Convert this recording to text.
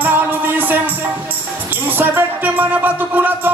తీసే హింస పెట్టి మన బతుకులతో.